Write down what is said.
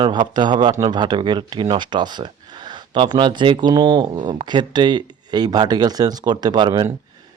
ভাবতে হবে আপনার ভার্টিক্যালটি নষ্ট আছে। তো আপনার যে কোনো ক্ষেত্রেই এই ভার্টিক্যাল চেঞ্জ করতে পারবেন।